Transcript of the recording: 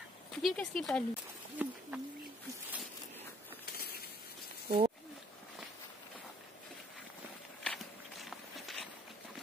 ये किसकी पहली?